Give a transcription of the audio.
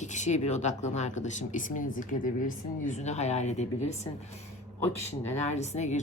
Kişiye bir odaklan arkadaşım. İsmini zikredebilirsin, yüzünü hayal edebilirsin. O kişinin enerjisine gir.